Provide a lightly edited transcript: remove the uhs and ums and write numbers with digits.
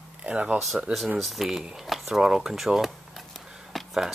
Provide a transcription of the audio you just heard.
And I've also, this one's the throttle control, fast.